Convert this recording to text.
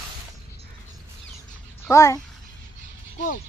କହ।